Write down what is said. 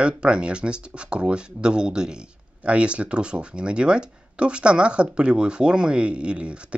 Промежность в кровь до волдырей. А если трусов не надевать, то в штанах от полевой формы или в